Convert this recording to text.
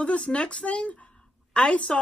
So this next thing, I saw